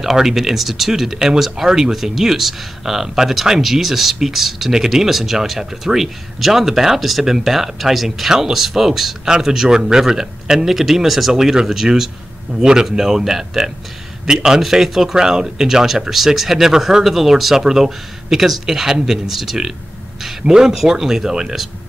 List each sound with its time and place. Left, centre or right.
0.0 s speech: centre